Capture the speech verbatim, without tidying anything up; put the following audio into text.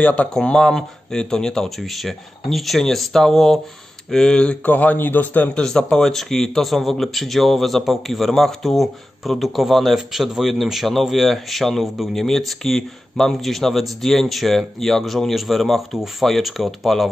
Ja taką mam, to nie ta oczywiście. Nic się nie stało. Kochani, dostałem też zapałeczki. To są w ogóle przydziałowe zapałki Wehrmachtu, produkowane w przedwojennym Sianowie. Sianów był niemiecki. Mam gdzieś nawet zdjęcie, jak żołnierz Wehrmachtu fajeczkę odpala.